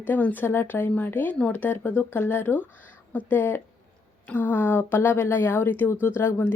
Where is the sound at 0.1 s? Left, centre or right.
Left.